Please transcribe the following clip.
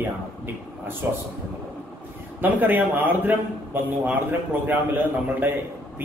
ആശ്വാസം എന്നുള്ളത്. നമുക്കറിയാം, ആർദ്രം വന്നു. ആർദ്രം പ്രോഗ്രാമിൽ നമ്മളുടെ